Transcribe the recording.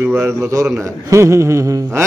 छोरे ने। हैं?